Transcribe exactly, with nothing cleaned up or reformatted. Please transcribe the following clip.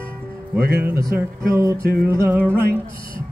We're gonna circle to the right.